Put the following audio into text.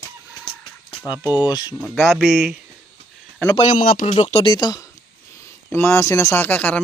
Tapos gabi. Ano pa yung mga produkto dito? Yung mga sinasaka karamihan.